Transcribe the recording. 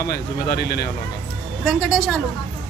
मैं जिम्मेदारी लेने वाला का? वेंकटेश आलू।